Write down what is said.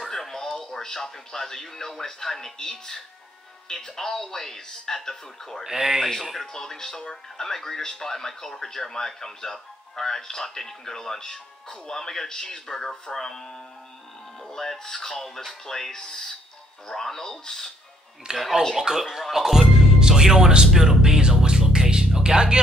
Worked at a mall or a shopping plaza, you know when it's time to eat. It's always at the food court. Hey. I used to work at a clothing store. I'm at greeter spot and my coworker Jeremiah comes up. All right, I just clocked in. You can go to lunch. Cool. I'm gonna get a cheeseburger from, let's call this place Ronald's. Okay. Oh, okay. Okay. So he don't want to spill the beans on which location. Okay, I get.